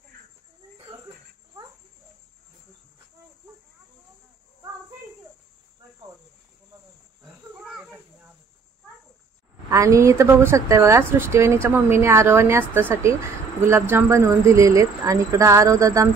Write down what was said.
आणि इथं बघू शकताय बघा, सृष्टीवेणीच्या मम्मीने आरव आणि आस्थासाठी गुलाबजाम बनवून दिलेले आहेत. आणि इकडं आरव दादा.